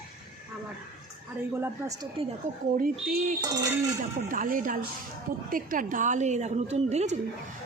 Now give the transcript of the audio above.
আবার আর এই গোলাপ গাছটাতে দেখো কড়িতে কড়ি, দেখো ডালে ডাল, প্রত্যেকটা ডালে দেখো নতুন, দেখেছেন?